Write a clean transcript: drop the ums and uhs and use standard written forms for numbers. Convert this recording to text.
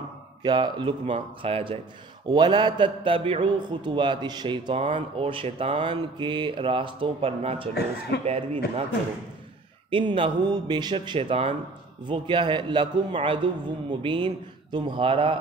का लुकमा खाया जाए। वला तत्तबिउ खुतुवातिश शैतान, और शैतान के रास्तों पर ना चलो, उसकी पैरवी ना करो। इन्नहु, बेशक शैतान वो क्या है, लकुम अदुव्वुम मुबीन, तुम्हारा।